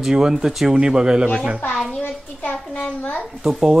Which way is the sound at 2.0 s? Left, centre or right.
Left.